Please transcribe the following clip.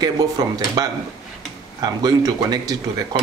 Cable from the bulb, I'm going to connect it to the